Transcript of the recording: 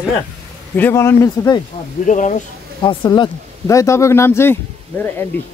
Video बनाउनु मिल्छ दाइ? Video बनाउनुहोस्। हस् ल दाइ, तपाईँको नाम चाहिँ? मेरो एनडी।